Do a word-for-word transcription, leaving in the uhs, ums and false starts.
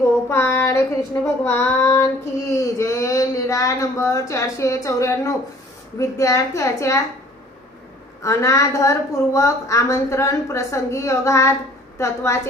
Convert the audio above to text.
गोपाळ कृष्ण भगवान की जय. लीळा नंबर चारशे चौऱ्याण्णव. विद्यार्थ्याच्या अनादरपूर्वक आमंत्रण प्रसंगी अगाध तत्वाचे.